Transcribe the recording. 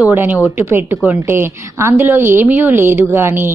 తోడని ఒట్టు పెట్టుకొంటే అందులో ఏమీ లేదు గాని.